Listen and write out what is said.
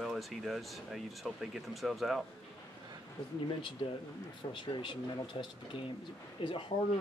Well as he does. You just hope they get themselves out. You mentioned frustration, mental test of the game. Is it harder?